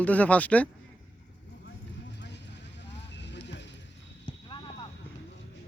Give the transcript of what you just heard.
চলতেছে ফার্স্টে।